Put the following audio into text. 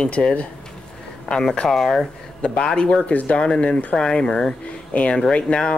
Painted on the car. The bodywork is done and in primer, and right now